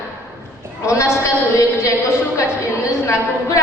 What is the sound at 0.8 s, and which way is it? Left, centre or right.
A woman's voice, left.